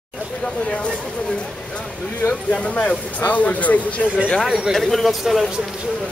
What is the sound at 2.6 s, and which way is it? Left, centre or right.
Speech, left.